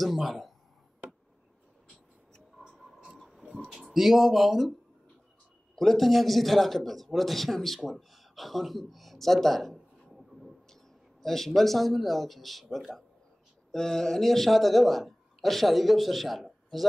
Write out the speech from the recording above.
ዝም አለ። ኢዮብ አሁንም ሁለተኛ ጊዜ ተላከበት። ሁለተኛ missed call፣ አሁንም ጸጥ አለ። እሺ መልሳ ምን? እሺ በቃ እኔ እርሻ አጠገብ አለ፣ እርሻ የገብስ እርሻ አለው እዛ።